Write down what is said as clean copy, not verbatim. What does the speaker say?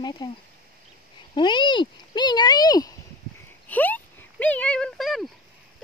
ไม่แทง เฮ้ย นี่ไง นี่ไงเพื่อนๆ